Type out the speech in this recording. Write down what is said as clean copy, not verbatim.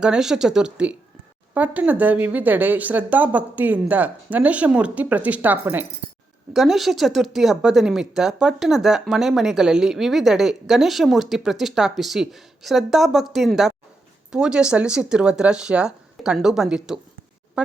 ಗಣೇಶ ಚತುರ್ಥಿ ಪಟ್ಟಣದ ವಿವಿಧೆಡೆ ಶ್ರದ್ಧಾಭಕ್ತಿಯಿಂದ ಗಣೇಶ ಮೂರ್ತಿ ಪ್ರತಿಷ್ಠಾಪನೆ. ಗಣೇಶ ಚತುರ್ಥಿ ಹಬ್ಬದ ನಿಮಿತ್ತ ಪಟ್ಟಣದ ಮನೆ ಮನೆಗಳಲ್ಲಿ ವಿವಿಧೆಡೆ ಗಣೇಶ ಮೂರ್ತಿ ಪ್ರತಿಷ್ಠಾಪಿಸಿ ಶ್ರದ್ಧಾಭಕ್ತಿಯಿಂದ ಪೂಜೆ ಸಲ್ಲಿಸುತ್ತಿರುವ ದೃಶ್ಯ ಕಂಡು ಬಂದಿತು.